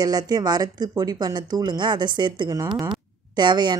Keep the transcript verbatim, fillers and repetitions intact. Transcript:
எல்லாத்தையும் வறுத்து பொடி பண்ண தூளுங்க, அதை சேர்த்துக்கணும். தேவையான.